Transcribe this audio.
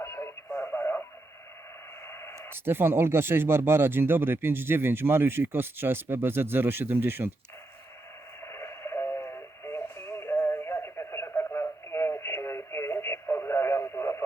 6 Barbara. Stefan Olga 6 Barbara, dzień dobry, 5-9, Mariusz i Kostrza SPBZ 070. Dzięki. Ja Ciebie słyszę tak na 5-5. Pozdrawiam z Wrocławia.